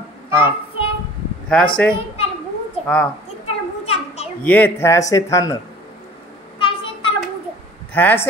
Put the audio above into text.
हाँ, थ से तरबूज। हाँ, ये थ से थन। थ से।